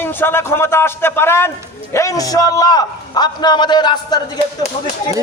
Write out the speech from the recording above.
ইনশাআল্লাহ ক্ষমতা আসতে পারেন, ইনশাআল্লাহ আপনি আমাদের রাস্তার দিকে একটু সুদৃষ্টি।